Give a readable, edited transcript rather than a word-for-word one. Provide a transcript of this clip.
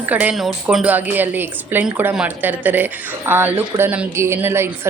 ಕಡೆ ನೋಡಿಕೊಂಡು ಹಾಗೆ ಅಲ್ಲಿ ಎಕ್ಸ್ಪ್ಲೈನ್ ಕೂಡ ಮಾಡ್ತಾ ಇರ್ತಾರೆ. ಅಲ್ಲೂ ಕೂಡ ನಮಗೆ ಏನೆಲ್ಲ.